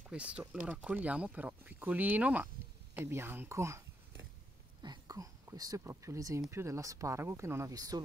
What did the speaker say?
Questo lo raccogliamo, però piccolino, ma è bianco. Ecco, questo è proprio l'esempio dell'asparago che non ha visto